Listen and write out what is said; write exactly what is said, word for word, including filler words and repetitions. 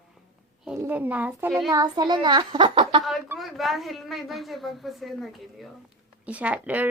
Helena, Selena, Selena. Aklıma ben Helena'yı dönünce hep aklıma Selena geliyor. İşaretliyorum.